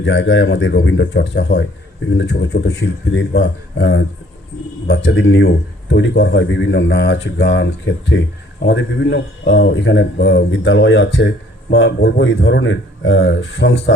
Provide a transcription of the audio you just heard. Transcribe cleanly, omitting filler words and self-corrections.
জায়গায় আমাদের রবীন্দ্র চর্চা হয়, বিভিন্ন ছোটো ছোটো শিল্পীদের বা বাচ্চাদের নিয়েও তৈরি করা হয় বিভিন্ন নাচ গান ক্ষেত্রে। আমাদের বিভিন্ন এখানে বিদ্যালয় আছে বা বলবো এই ধরনের সংস্থা।